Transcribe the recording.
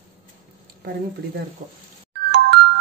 பாருங்கள், இப்படி தான் இருக்கும்.